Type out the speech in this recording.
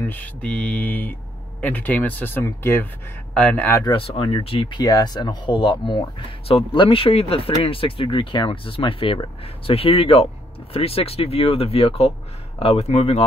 The entertainment system, give an address on your GPS, and a whole lot more. So let me show you the 360-degree camera because this is my favorite. So here you go, 360 view of the vehicle with moving